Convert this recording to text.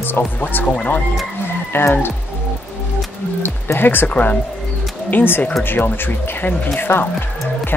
Of what's going on here. And the hexagram in sacred geometry can be found.